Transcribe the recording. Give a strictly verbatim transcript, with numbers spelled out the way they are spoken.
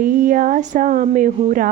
હૈયા સામે હું.